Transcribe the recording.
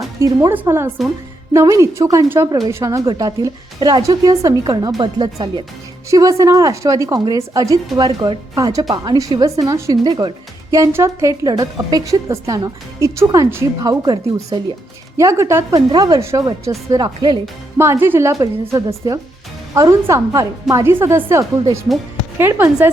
हिरमोड झाला असून नवीन इच्छुकांच्या प्रवेशानं गटातील राजकीय समीकरणं बदलत चालली आहेत. शिवसेना, राष्ट्रवादी काँग्रेस, अजित पवार गट, भाजपा आणि शिवसेना शिंदे गट यांच्यात थेट लढत अपेक्षित असल्यानं इच्छुकांची भाऊ गर्दी उसळली आहे. या गटात 15 वर्ष वर्चस्व राखलेले माजी जिल्हा परिषद सदस्य अरुण चांभारे, माजी सदस्य अतुल देशमुख, खेड पंचायत.